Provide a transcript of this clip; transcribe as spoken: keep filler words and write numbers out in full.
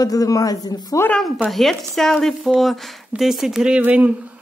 Ходили в магазин Фора, багет взяли по десять гривень.